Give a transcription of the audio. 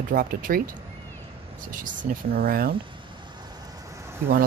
Dropped a treat, so she's sniffing around. You want to